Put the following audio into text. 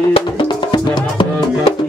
(no speech)